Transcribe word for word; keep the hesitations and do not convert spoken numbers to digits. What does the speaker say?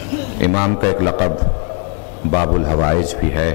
इमाम का एक लक़ब बाबुल हवाइज भी है।